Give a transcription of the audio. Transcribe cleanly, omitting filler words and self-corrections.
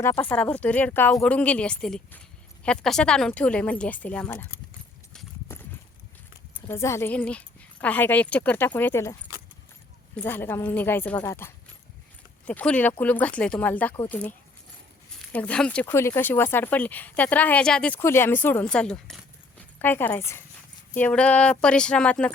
पसारा भरतोय, रेडका अवघडून गेली असतील, ह्यात कशात आणून ठेवलंय म्हणली असतील आम्हाला. आता झालं, ह्यांनी काय आहे का एक चक्कर टाकून येते, झालं का मग निघायचं. बघा आता ते खोलीला कुलूप घातलंय, तुम्हाला दाखवते मी एकदा आमची खोली कशी वसाड पडली. त्यात राहायच्या आधीच खोली आम्ही सोडून चाललो. काय करायचं एवढं परिश्रमातनं.